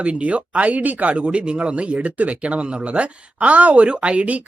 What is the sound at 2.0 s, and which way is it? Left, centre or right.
Speech, right.